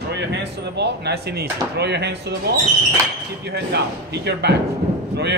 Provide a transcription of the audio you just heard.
Throw your hands to the ball, nice and easy. Throw your hands to the ball, keep your head down, hit your back. Throw your